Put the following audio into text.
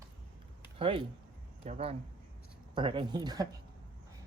เฮ้ย เดี๋ยวก่อน เปิดอันนี้ด้วย